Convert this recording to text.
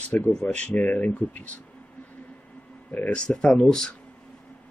Z tego właśnie rękopisu. Stefanus.